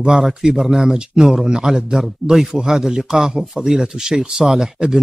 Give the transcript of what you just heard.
مبارك في برنامج نور على الدرب. ضيف هذا اللقاء هو فضيلة الشيخ صالح بن